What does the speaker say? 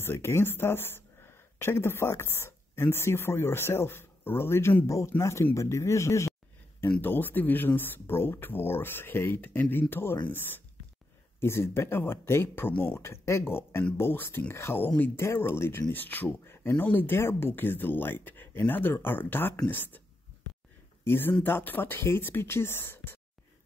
Against us? Check the facts and see for yourself. Religion brought nothing but division, and those divisions brought wars, hate and intolerance. Is it better what they promote, ego and boasting, how only their religion is true and only their book is the light and other are darkness? Isn't that what hate speech is?